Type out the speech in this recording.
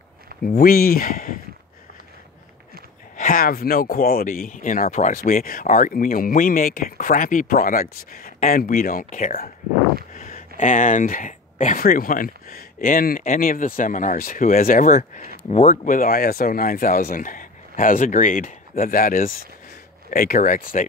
We have no quality in our products. We make crappy products and we don't care. And everyone in any of the seminars who has ever worked with ISO 9000 has agreed that that is a correct statement.